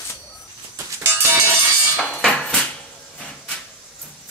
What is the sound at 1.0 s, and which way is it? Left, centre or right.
Music, right.